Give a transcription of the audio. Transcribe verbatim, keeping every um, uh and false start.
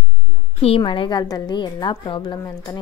ಈ ಮಳೆಗಾಲದಲ್ಲಿ ಎಲ್ಲ ಪ್ರಾಬ್ಲಮ್ ಅಂತಲೇ.